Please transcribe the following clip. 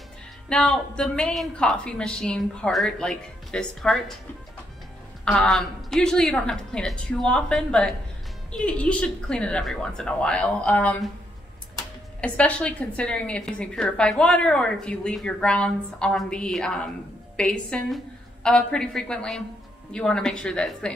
Now, the main coffee machine part, like this part, usually you don't have to clean it too often, but you should clean it every once in a while. Especially considering if using purified water or if you leave your grounds on the basin pretty frequently, you want to make sure that it's clean.